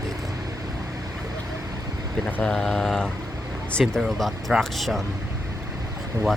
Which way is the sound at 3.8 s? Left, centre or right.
Centre.